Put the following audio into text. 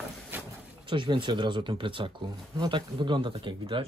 Coś więcej od razu o tym plecaku. No tak wygląda tak jak widać.